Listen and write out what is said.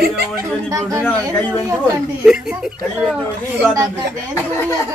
கை வந்து.